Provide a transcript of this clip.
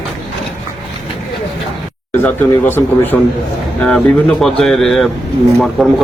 জাতীয় নির্বাচন কমিশন বিভিন্ন পর্যায়ের কর্মকর্তা।